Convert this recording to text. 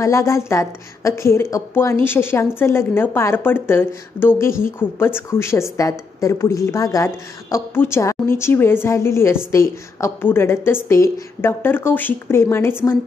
मला घालतात. अखेर अप्पू आणि शशांकचं लग्न पार पडतं. दोघेही खूपच खुश असतात. तर पुढील भागात अप्पूच्या मुनीची वेळ झालेली असते. अप्पू रडत असते. डॉक्टर कौशिक प्रेमानेच म्हणतात.